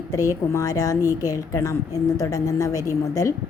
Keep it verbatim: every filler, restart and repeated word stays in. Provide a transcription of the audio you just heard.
കുമാരാ നീ കേൾക്കണം എന്ന് തുടങ്ങുന്ന വരി മുതൽ.